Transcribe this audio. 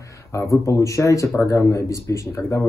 вы получаете программное обеспечение, когда вы